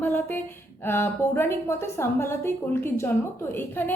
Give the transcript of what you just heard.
পৌরাণিক মতে সাম্ভালাতেই কল্কির জন্ম। তো এখানে